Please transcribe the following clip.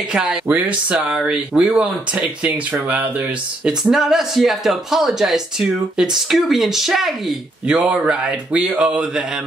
Kai, we're sorry. We won't take things from others. It's not us you have to apologize to. It's Scooby and Shaggy. You're right. We owe them.